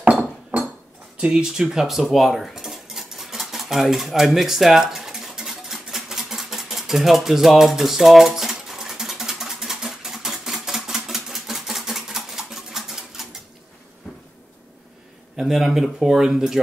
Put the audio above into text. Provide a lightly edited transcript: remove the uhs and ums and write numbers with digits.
To each 2 cups of water. I mix that to help dissolve the salt. And then I'm going to pour in the jar.